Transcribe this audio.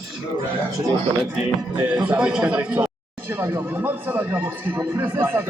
30-letni Dawid Henriksson. Nagrody Marcela Grabowskiego, prezesa.